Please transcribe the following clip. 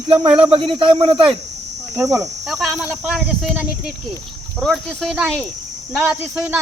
इथल्या महिला भगिनी काय म्हणत आहेत ते बोला. हो का, आम्हाला पाण्याची सोय नाही नीटनीटकी, रोडची सोय नाही, नळाची सोय नाही.